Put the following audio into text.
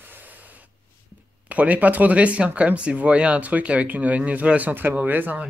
Prenez pas trop de risques, hein, quand même, si vous voyez un truc avec une isolation très mauvaise. Hein.